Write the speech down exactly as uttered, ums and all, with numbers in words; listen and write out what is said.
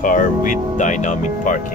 Car with dynamic parking.